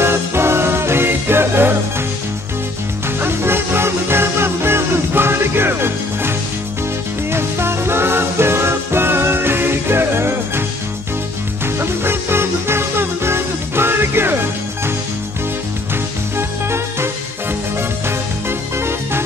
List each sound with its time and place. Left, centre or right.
0.0 s music: right
3.2 s music: right
11.6 s music: right
16.3 s music: right